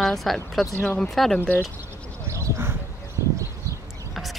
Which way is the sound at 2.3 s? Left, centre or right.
Right.